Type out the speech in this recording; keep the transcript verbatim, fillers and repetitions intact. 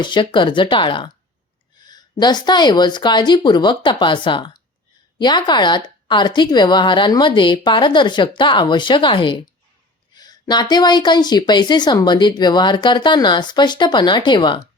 आवश्यक कर्ज टाळा. दस्तऐवज काळजीपूर्वक तपासा. या काळात आर्थिक व्यवहारांमध्ये पारदर्शकता आवश्यक आहे. नातेवाईकांशी पैसे संबंधित व्यवहार करताना स्पष्टपणा ठेवा.